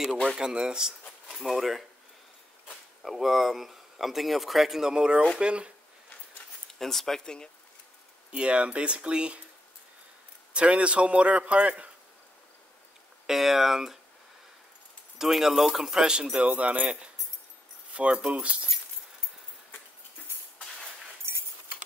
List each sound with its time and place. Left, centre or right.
0.4 s speech: centre
1.4 s speech: centre
3.0 s a man's voice: centre; by 5.7 s right
6.7 s speech: centre
8.3 s a man's voice: right
10.5 s a man's voice: right
13.3 s speech: centre
15.1 s a man's voice: centre; by 18.7 s right